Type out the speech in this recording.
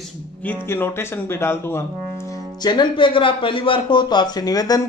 इस गीत की नोटेशन भी डाल दूंगा। चैनल पे अगर आप पहली बार हो तो आपसे निवेदन।